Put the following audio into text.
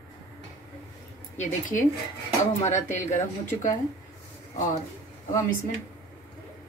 ये देखिए, अब हमारा तेल गरम हो चुका है और अब हम इसमें